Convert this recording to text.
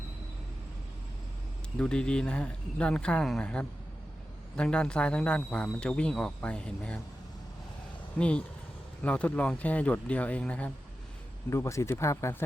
ดูดีๆนะฮะด้านข้างนะครับ ทั้งด้านซ้ายทั้งด้านขวามันจะวิ่งออกไปเห็นไหมครับ นี่ เราทดลองแค่หยดเดียวเองนะครับ ดูประสิทธิภาพการแทรก